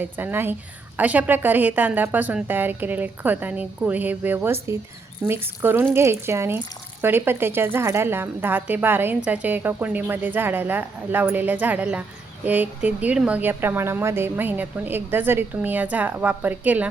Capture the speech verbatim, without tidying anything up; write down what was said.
नाही. अशा प्रकारे हे तांदळापासून तयार केलेले खत आणि गूळ हे व्यवस्थित मिक्स करून घ्यायचे आणि कढीपत्त्याच्या झाडाला दहा ते बारा इंचाच्या एका कुंडीमध्ये झाडाला लावलेल्या झाडाला एक ते दीड मग या प्रमाणामध्ये महिन्यातून एकदा जरी तुम्ही या झा वापर केला.